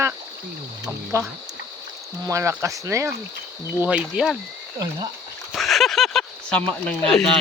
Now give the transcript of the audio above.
Aba, malakas na yan. Buhay diyan. Wala. Sama ng nada.